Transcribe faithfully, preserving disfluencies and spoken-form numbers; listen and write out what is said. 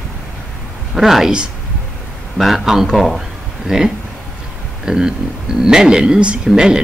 Rice បាទអង្ករ OK melons melon.